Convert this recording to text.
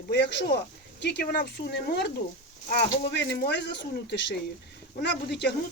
Бо якщо тільки вона всуне морду, а голови не може засунути шию, вона буде тягнути.